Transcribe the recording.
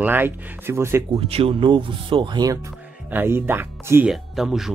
Like se você curtiu o novo Sorento aí da Kia. Tamo junto.